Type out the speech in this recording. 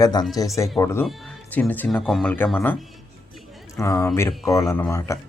దంచేసేయకూడదు, చిన్న చిన్న కొమ్మలుగా మనం విరుపుకోవాలన్నమాట.